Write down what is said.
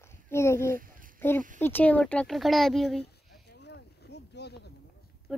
ये देखिए, फिर पीछे वो ट्रैक्टर खड़ा है अभी अभी।